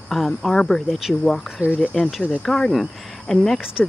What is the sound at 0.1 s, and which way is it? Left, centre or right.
Speech, centre.